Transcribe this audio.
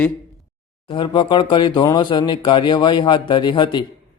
ધરપકડ કરી ધોરણસરની કાર્યવાહી હાથ ધરી હતી.